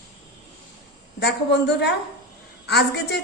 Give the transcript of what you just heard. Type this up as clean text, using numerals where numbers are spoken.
দেখো বন্ধুরা, আজকে যে